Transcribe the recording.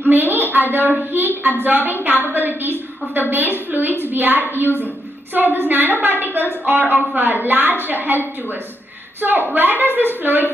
Many other heat absorbing capabilities of the base fluids we are using. So these nanoparticles are of a large help to us. So where does this fluid